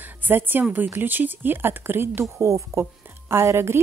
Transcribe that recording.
Затем выключить и открыть духовку. Аэрогриль.